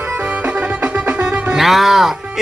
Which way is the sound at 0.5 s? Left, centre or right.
Right.